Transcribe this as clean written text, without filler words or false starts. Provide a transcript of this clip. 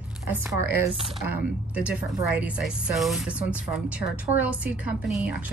As far as the different varieties I sowed, this one's from Territorial Seed Company. Actually,